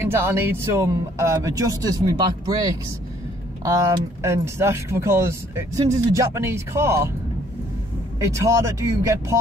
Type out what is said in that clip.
I need some adjusters for my back brakes, and that's because since it's a Japanese car, it's harder to get parts.